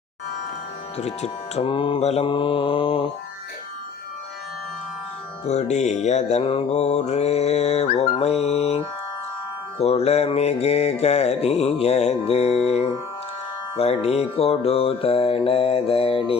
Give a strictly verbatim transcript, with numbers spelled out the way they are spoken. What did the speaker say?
திருச்சிற்றம்பலம். பிடியதன் ஒரு உமை குளமிகு கரியது வடி கொடு தனதடி.